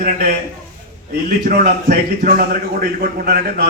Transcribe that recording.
అంటే ఇల్లు ఇచ్చిన వాళ్ళు, సైట్లు ఇచ్చిన వాళ్ళందరికీ కూడా ఇల్లు కట్టుకుంటారంటే.